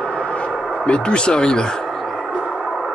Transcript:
Mais d'où ça arrive?